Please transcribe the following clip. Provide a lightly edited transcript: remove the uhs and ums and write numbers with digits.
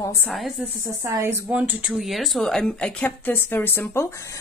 Size. This is a size 1 to 2 years, so I kept this very simple.